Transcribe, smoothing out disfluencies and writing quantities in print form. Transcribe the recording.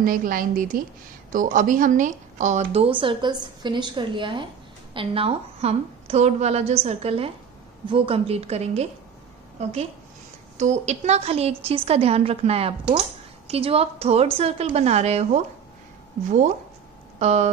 हमने एक लाइन दी थी, तो अभी हमने दो सर्कल्स फिनिश कर लिया है एंड now हम थर्ड वाला जो सर्कल है वो कंप्लीट करेंगे। ओके, तो इतना खाली एक चीज़ का ध्यान रखना है आपको कि जो आप थर्ड सर्कल बना रहे हो वो